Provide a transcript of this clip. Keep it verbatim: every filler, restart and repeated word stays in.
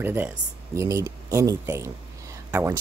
What it is. You need anything. I want